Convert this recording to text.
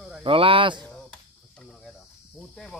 12.